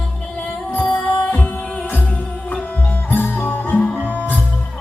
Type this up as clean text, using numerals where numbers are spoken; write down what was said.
ไกล